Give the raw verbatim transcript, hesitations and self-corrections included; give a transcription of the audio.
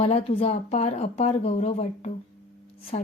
मला तुझा अपार अपार गौरव वाटतो.